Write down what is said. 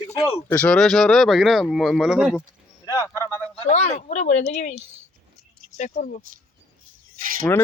এ সরে সরে বাগিনা ময়লা ফেলবো। শোন, উপরে বলে দেখবি চেক করবো।